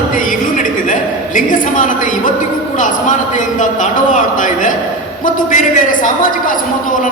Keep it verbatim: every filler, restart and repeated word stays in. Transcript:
ಈಗಲೂ ನಡೀತಿದೆ. ಲಿಂಗ ಸಮಾನತೆ ಇವತ್ತಿಗೂ ಕೂಡ ಅಸಮಾನತೆಯಿಂದ ತಾಂಡವ ಆಡ್ತಾ ಇದೆ ಮತ್ತು ಬೇರೆ ಬೇರೆ ಸಾಮಾಜಿಕ ಅಸಮತೋಲನ.